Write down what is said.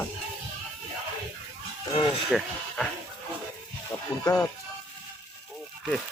โอเค อ่ะ ขอบคุณครับ โอเค